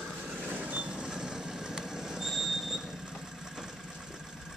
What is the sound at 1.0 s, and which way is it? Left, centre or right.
Vehicle, right.